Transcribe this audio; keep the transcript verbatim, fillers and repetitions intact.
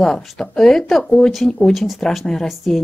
Что это очень-очень страшное растение.